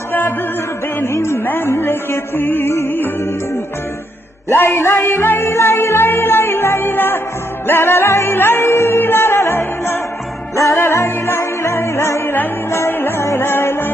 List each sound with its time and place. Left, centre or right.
0.1 s music: left
1.0 s speech: left
1.5 s music: left
4.4 s music: left